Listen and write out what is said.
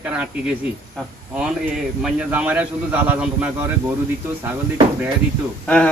আটকে গেছি। On a মাইয়া জামাইরা শুধু জ্বালা যন্ত্রণা করে, গরু দিত, ছাগল দিত, ভেড়া দিত। হ্যাঁ।